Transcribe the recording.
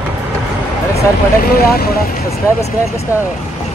अरे सर पटक लो यार थोड़ा, सब्सक्राइब इसका।